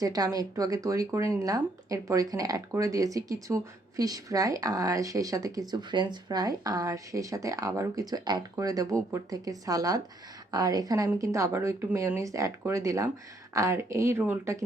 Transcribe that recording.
যেটা আমি একটু আগে তৈরি করে নিলাম। এরপর এখানে অ্যাড করে দিয়েছি কিছু ফিশ ফ্রাই, আর সেই সাথে কিছু ফ্রেঞ্চ ফ্রাই, আর সেই সাথে আবারও কিছু অ্যাড করে দেবো উপর থেকে সালাদ। আর এখানে আমি কিন্তু আবারও একটু মেয়োনিজ অ্যাড করে দিলাম। আর এই রোলটা।